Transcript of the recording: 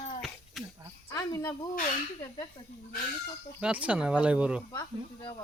আমি না বউ। বাচ্চা না, ভালোই বড়।